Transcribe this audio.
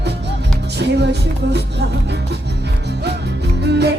채워주고 싶어. 내.